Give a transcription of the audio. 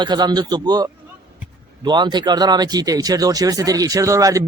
Kazandı topu. Doğan tekrardan Ahmet Yiğit'e. İçeri doğru çevirse tehlike. İçeri doğru verdi.